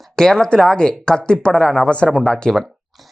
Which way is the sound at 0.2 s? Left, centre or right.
Centre.